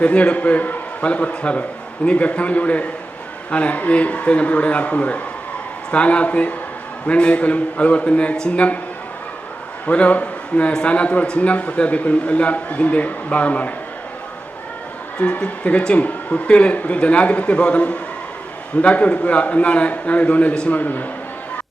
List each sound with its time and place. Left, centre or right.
0.0 s a man's voice: left
9.8 s a man's voice: left
15.2 s a man's voice: left